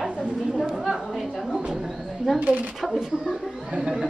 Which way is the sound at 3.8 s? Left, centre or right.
Centre.